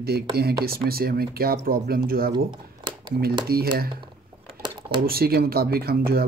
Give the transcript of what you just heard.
देखते हैं कि इसमें से हमें क्या प्रॉब्लम जो है वो मिलती है और उसी के मुताबिक हम जो है।